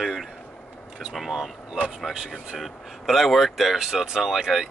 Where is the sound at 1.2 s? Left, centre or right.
Centre.